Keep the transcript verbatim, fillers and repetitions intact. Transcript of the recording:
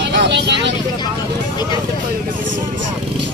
Anong kailangan?